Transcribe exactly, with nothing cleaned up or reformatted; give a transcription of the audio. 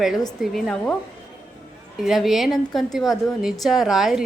ಬೆಳಗಿಸ್ತೀವಿ ನಾವು. ನಾವು ಏನು ಅಂದ್ಕೊತೀವೋ ಅದು ನಿಜ. ರಾಯರು.